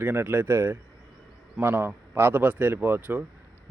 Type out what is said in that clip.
తిరిగినట్లయితే మనం పాత బస్తీ వెళ్ళిపోవచ్చు.